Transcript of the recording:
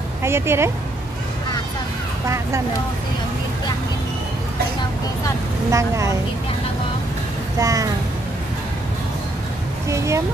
ហើយយកទៀតទេ បាក់សិន បាក់សិន មានផ្ទះមាននៅគេសិន ហ្នឹងហើយ មានផ្ទះនៅបង ចាជាយាម។